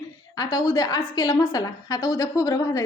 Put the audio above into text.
आता उद्या, आज केला मसाला, आता उद्या खोबरं भाजायचं.